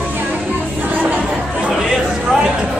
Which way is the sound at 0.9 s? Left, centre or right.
Right.